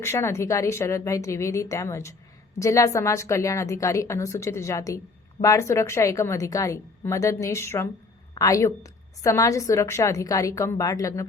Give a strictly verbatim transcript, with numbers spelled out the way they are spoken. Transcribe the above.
શિક્ષણ અધિકારી શરદભાઈ ત્રિવેદી તેમજ જિલ્લા સમાજ કલ્યાણ અધિકારી, અનુસૂચિત જાતિ બાળ સુરક્ષા એકમ અધિકારી, મદદનીશ શ્રમ આયુક્ત, સમાજ સુરક્ષા અધિકારી કમ બાળ લગ્ન.